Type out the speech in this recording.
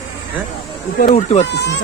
হ্যাঁ, উপরে উঠতে পারতেছি।